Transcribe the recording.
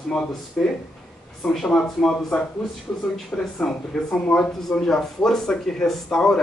Modos P, que são chamados modos acústicos ou de pressão, porque são modos onde a força que restaura